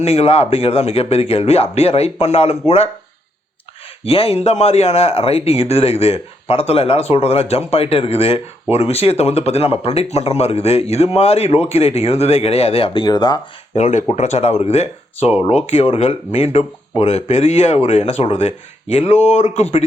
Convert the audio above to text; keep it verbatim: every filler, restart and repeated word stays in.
பண்ணீங்களா அப்படிங்கிறது தான் மிகப்பெரிய கேள்வி. அப்படியே ரைட் பண்ணாலும் கூட ஏன் இந்த மாதிரியான ரைட்டிங் இருந்துட்டே இருக்குது? படத்தில் எல்லாரும் சொல்கிறதெல்லாம் ஜம்ப் ஆகிட்டே இருக்குது. ஒரு விஷயத்தை வந்து பார்த்திங்கன்னா நம்ம ப்ரெடிக்ட் பண்ணுற மாதிரி இருக்குது. இது மாதிரி லோக்கி ரைட்டிங் இருந்ததே கிடையாது அப்படிங்கிறது தான் என்னுடைய குற்றச்சாட்டாக இருக்குது. ஸோ லோக்கி அவர்கள் மீண்டும் ஒரு பெரிய ஒரு என்ன சொல்கிறது, எல்லோருக்கும் பிடி.